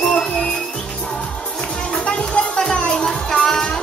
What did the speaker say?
はい、他に出る方はいますか？